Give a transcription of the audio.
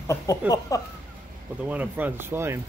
But the one up front is fine.